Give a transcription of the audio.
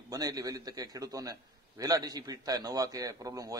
બને એટલી વહેલી તકે ખેડૂતોને વહેલા ડીસી ફિટ થાય, નવા કે પ્રોબ્લેમ હોય.